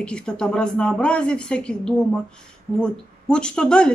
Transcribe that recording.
Каких-то там разнообразий всяких дома. Вот. Вот что дали.